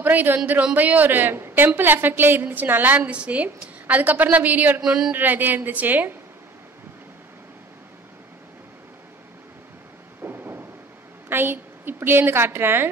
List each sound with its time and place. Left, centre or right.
0.0 s a sound: right
0.7 s a woman's voice: right
3.1 s a woman's voice: centre
4.8 s speech: centre
5.1 s a woman's voice: right
10.2 s a sound: right
11.2 s a woman's voice: right